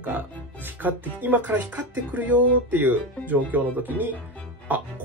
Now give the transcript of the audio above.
が光って、今から光ってくるよっていう状況の時に、あ、